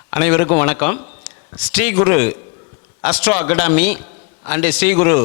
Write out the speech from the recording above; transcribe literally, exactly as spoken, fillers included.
அனைவருக்கும் வணக்கம். ஸ்ரீ குரு astro academy and Sri Guru.